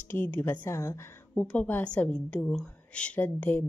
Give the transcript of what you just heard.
ದಿವಸ ಉಪವಾಸವಿದ್ದು ಶ್ರದ್ಧೆ.